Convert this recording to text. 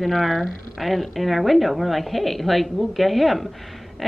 In our window. We're like, hey, like, we'll get him.